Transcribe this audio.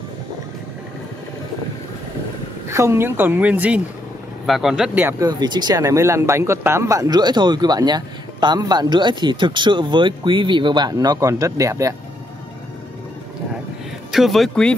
Không những còn nguyên zin và còn rất đẹp cơ, vì chiếc xe này mới lăn bánh có 8,5 vạn thôi quý bạn nhé. 8,5 vạn thì thực sự với quý vị và các bạn nó còn rất đẹp đấy ạ. Đấy. Thưa với quý